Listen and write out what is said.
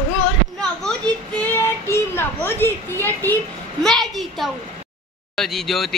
और ना वो जीतती है टीम, ना वो जीतती है टीम, मैं जीता हूँ। जी जो।